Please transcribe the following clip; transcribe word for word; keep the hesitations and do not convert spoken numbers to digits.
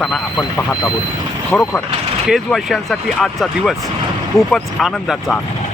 आपण पाहत आहोत. खरोखर केजवासियांसाठी आजचा दिवस खूपच आनंदाचा.